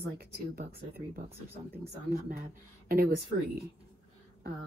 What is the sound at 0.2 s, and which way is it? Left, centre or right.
Speech, right.